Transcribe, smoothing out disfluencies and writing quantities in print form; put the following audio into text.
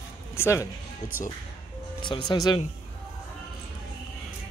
7. What's up? 7, 7, 7.